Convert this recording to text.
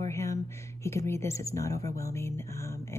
Him. He can read this. It's not overwhelming.